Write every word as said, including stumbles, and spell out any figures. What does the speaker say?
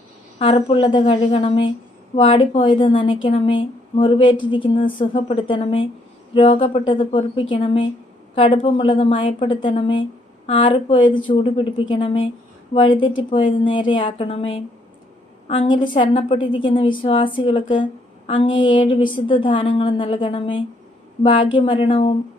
അറപ്പുള്ളത് കഴുകണമേ, വാടിപ്പോയത് നനയ്ക്കണമേ, മുറിവേറ്റിരിക്കുന്നത് സുഖപ്പെടുത്തണമേ, രോഗപ്പെട്ടത് പൊറുപ്പിക്കണമേ, കടുപ്പമുള്ളത് മയപ്പെടുത്തണമേ, ആറിപ്പോയത് ചൂട് പിടിപ്പിക്കണമേ, വഴിതെറ്റിപ്പോയത് നേരെയാക്കണമേ. അങ്ങിൽ ശരണപ്പെട്ടിരിക്കുന്ന വിശ്വാസികൾക്ക് അങ്ങേ ഏഴ് വിശുദ്ധ ദാനങ്ങൾ നൽകണമേ. ഭാഗ്യമരണവും.